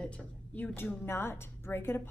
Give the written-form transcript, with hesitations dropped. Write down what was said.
You do not break it apart.